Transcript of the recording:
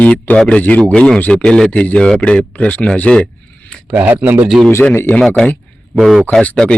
તો આપણે જીરું ગયું છે પહેલેથી જ આપણે પ્રશ્ન છે. તો 7 નંબર જીરું છે ને એમાં કાંઈ બહુ ખાસ તકલીફ.